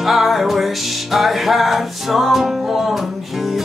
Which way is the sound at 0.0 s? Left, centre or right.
Centre.